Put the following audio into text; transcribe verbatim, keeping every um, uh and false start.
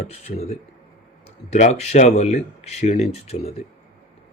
ద్రాక్షావల్లి క్షీణించుచున్నది.